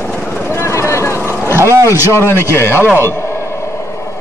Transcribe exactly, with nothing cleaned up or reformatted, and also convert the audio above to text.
Halol Shohraniki, halol.